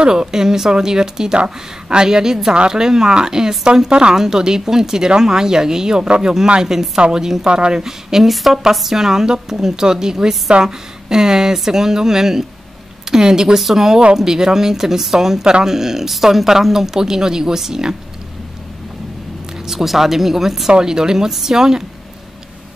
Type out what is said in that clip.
E mi sono divertita a realizzarle, ma sto imparando dei punti della maglia che io proprio mai pensavo di imparare e mi sto appassionando appunto di questa, secondo me, di questo nuovo hobby. Veramente mi sto imparando un pochino di cosine. Scusatemi come al solito l'emozione.